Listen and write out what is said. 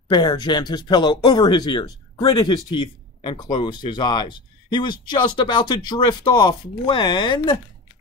Bear jammed his pillow over his ears, gritted his teeth, and closed his eyes. He was just about to drift off when...